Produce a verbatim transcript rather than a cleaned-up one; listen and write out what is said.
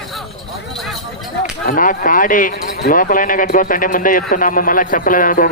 అన్నా, కాడి లోపలైనా కట్టుకోవచ్చండి, ముందే చెప్తున్నాము, మళ్ళీ చెప్పలేదు అనుకో.